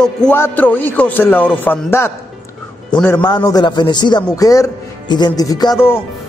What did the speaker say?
Cuatro hijos en la orfandad. Un hermano de la fenecida mujer, identificado